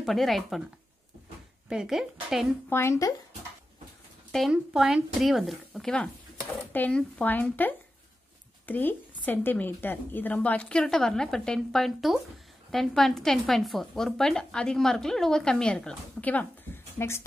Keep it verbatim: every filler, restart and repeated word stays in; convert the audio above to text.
பண்ணி ரைட் பண்ணணும். இப்போ இதுக்கு ten point ten point three வந்திருக்கு. ஓகேவா? Ten point three centimetre. இது ரொம்ப அக்யூரேட்டாக வரல. இப்போ ten point two, ten point ten point four, ஒரு பாயிண்ட் அதிகமாக இருக்கலாம், இல்லை ஒரு கம்மியாக இருக்கலாம். ஓகேவா? நெக்ஸ்ட்.